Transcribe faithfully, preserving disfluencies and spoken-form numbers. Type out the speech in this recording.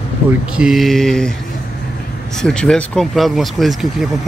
Porque se eu tivesse comprado umas coisas que eu queria comprar.